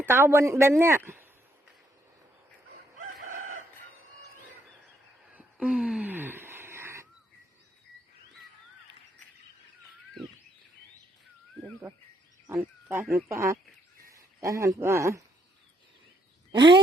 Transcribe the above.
เกาบนแบบเนี้ย เดี๋ยวก่อน หันฟ้า หันฟ้า หันฟ้า เฮ้ย